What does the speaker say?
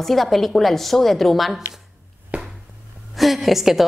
Película El Show de Truman. Es que todo.